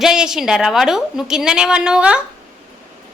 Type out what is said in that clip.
చేసిండారా వాడు? నువ్వు కిందనే పన్నావుగా.